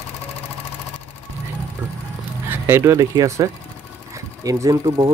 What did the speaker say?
সেইটোৱে দেখি আছে, ইঞ্জিনটো বহুত।